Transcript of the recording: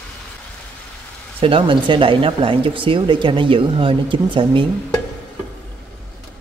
Sau đó mình sẽ đậy nắp lại một chút xíu để cho nó giữ hơi, nó chín sợi miến.